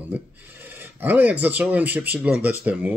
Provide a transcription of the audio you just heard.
Ale jak zacząłem się przyglądać temu,